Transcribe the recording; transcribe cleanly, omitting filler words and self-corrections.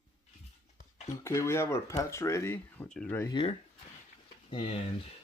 Okay, we have our patch ready, which is right here. And